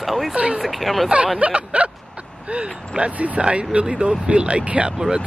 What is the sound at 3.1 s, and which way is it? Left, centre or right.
Speech, right.